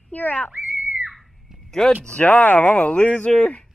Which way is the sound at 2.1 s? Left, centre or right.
Left.